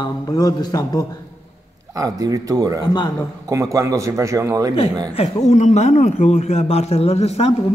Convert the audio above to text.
Un di stampo. Ah, addirittura. A mano. Come quando si facevano le mine. Ecco, una a mano con la martella di stampo.